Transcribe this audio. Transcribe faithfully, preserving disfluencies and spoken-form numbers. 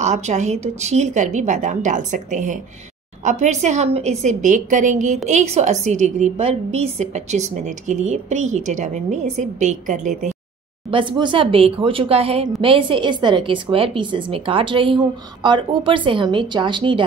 आप चाहें तो छील कर भी बादाम डाल सकते हैं। अब फिर से हम इसे बेक करेंगे एक सौ अस्सी डिग्री पर बीस से पच्चीस मिनट के लिए pre heated oven में इसे बेक कर लेते हैं। बसबूसा बेक हो चुका है। मैं इसे इस तरह के स्क्वायर पीसेस में काट रही हूँ और ऊपर से हमें चाशनी डाल।